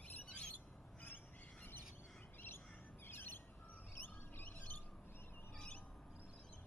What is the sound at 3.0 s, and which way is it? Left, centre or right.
Bird, left.